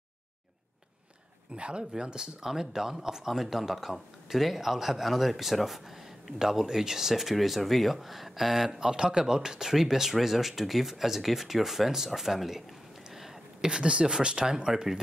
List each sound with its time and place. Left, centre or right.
1.5 s speech: right; by 12.6 s centre
13.1 s a sound: centre
13.7 s speech: right